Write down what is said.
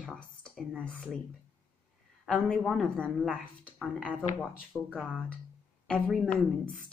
Tossed in their sleep. Only one of them left on ever watchful guard, every moment.